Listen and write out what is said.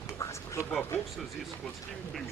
Та два бокси зі складськими приміщеннями.